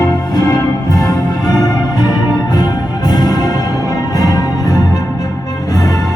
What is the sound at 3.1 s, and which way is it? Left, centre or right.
Music, left.